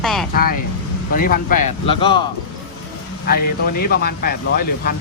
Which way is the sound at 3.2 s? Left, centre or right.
Left.